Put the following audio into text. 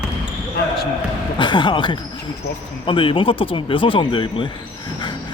아, 지금 아, 그러니까. 기분 좋았을 텐데. 아, 근데 이번 쿼터 좀 매서우셨는데요, 이번에.